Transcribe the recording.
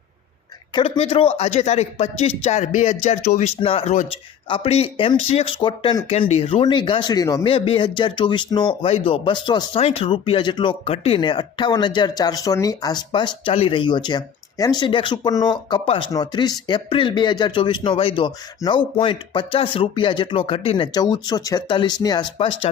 ખેડૂત મિત્રો, આજે તારીખ 25/4/2024ના રોજ આપણી MCX cotton candy રૂની ગાંસડીનો મે 2024નો વાયદો 260 રૂપિયા જેટલો ઘટીને 58,400ની આસપાસ ચાલી રહ્યો છે. એનસીડેક્સ ઉપરનો કપાસનો 30 એપ્રિલ 2024નો વાયદો 9.50 રૂપિયા જેટલો ઘટીને 1446ની આસપાસ ચાલી.